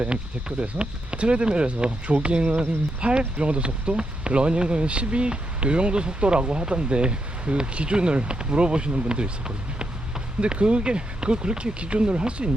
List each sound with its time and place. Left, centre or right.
0.6 s speech: right
10.4 s speech: right